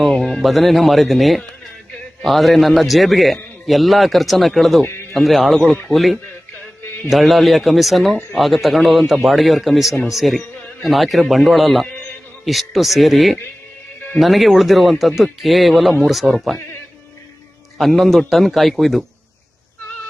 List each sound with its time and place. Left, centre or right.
0.0 s a man's voice: centre
4.8 s speech: left
5.1 s a man's voice: centre
17.7 s a man's voice: centre